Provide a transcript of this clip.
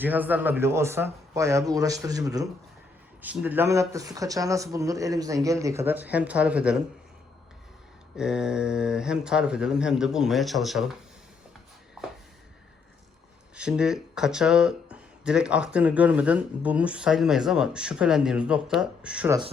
Cihazlarla bile olsa bayağı bir uğraştırıcı bir durum. Şimdi laminatta su kaçağı nasıl bulunur? Elimizden geldiği kadar hem tarif edelim, hem de bulmaya çalışalım. Şimdi kaçağı direkt aktığını görmeden bulmuş sayılmayız ama şüphelendiğimiz nokta şurası.